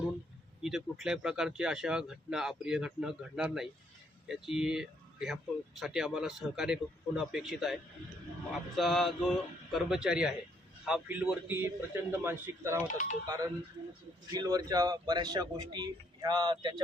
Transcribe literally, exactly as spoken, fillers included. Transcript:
करून इथे कुठल्याही प्रकारची अशा घटना, अप्रिय घटना घडणार नाही याची ह्यासाठी आम्हाला सहकार्य होणं अपेक्षित आहे. आमचा जो कर्मचारी आहे हा फील्डवरती प्रचंड मानसिक तणावात असतो, कारण फील्डवरच्या बऱ्याचशा गोष्टी ह्या त्याच्या.